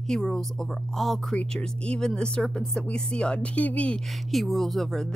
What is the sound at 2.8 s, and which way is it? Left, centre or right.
Speech, centre.